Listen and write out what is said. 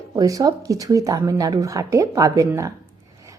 ওইসব কিছুই তামিলনাড়ুর হাটে পাবেন না।